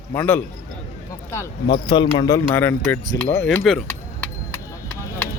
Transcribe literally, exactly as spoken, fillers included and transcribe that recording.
మండల్ మక్తల్ మండల్, నారాయణపేట జిల్లా. ఏం పేరు?